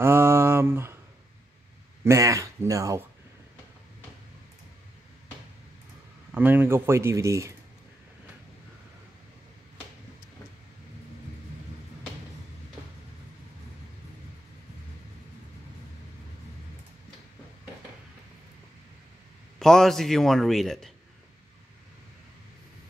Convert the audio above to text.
Meh, no. I'm gonna go play DVD. Pause if you want to read it.